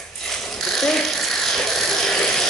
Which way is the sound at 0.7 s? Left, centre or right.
Centre.